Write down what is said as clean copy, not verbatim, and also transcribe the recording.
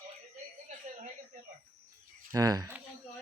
হ্যাঁ।